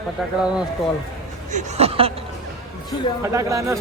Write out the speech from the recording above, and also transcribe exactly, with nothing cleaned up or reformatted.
ફટાકડાનો stall. ફટાકડાનો.